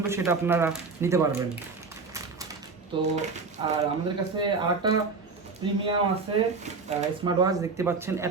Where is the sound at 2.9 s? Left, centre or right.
Centre.